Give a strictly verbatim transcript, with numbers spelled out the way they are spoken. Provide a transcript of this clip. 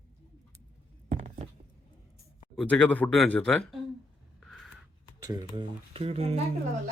ഉച്ചക്കത്തെ ഫുഡ് കാണിച്ചിട്ടേ.